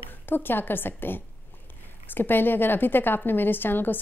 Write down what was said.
तो क्या कर सकते हैं। उसके पहले अगर अभी तक आपने मेरे इस चैनल को